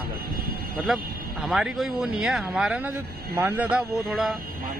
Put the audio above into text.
मतलब हमारी कोई वो नहीं है, हमारा ना जो मांझा था वो थोड़ा।